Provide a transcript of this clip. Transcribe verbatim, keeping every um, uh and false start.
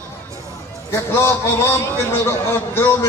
के खिलाफ अवाम के दिलों में।